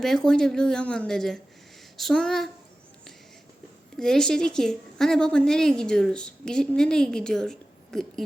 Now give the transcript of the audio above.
Koyunca bile uyuyamadım dedi. Sonra Zeliş dedi ki anne baba nereye gidiyoruz? Nereye gidiyor?